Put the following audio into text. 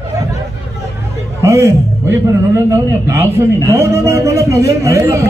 A ver. Oye, pero no le han dado ni aplauso ni nada. No, no le aplaudieron a ella.